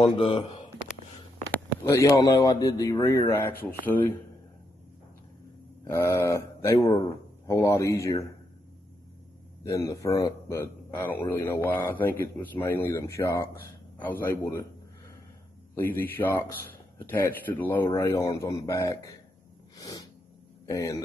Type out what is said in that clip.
Wanted to let y'all know I did the rear axles too. They were a whole lot easier than the front, but I don't really know why. I think it was mainly them shocks. I was able to leave these shocks attached to the lower A-arms on the back, and